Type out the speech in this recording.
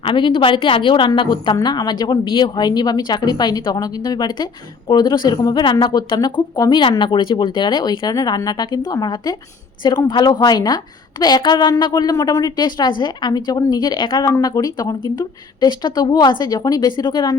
আমি কিন্তু বাড়িতে আগেও রান্না করতাম না, আমার যখন বিয়ে হয়নি বা আমি চাকরি পাইনি তখনও কিন্তু আমি বাড়িতে কোনোদিনও সেরকমভাবে রান্না করতাম না, খুব কমই রান্না করেছি বলতে গেলে। ওই কারণে রান্নাটা কিন্তু আমার হাতে সেরকম ভালো হয় না। তবে একা রান্না করলে মোটামুটি টেস্ট আসে। আমি যখন নিজের একা রান্না করি তখন কিন্তু টেস্টটা তবুও আসে, যখনই বেশি লোকের রান্না।